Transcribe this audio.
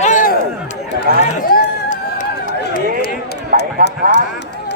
นะครับ ไปอีกไปครับท่าน